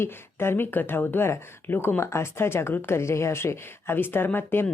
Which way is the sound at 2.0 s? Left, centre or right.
Left.